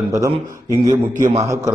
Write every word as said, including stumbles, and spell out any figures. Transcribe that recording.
என்பதும் இங்கு முக்கியமாக.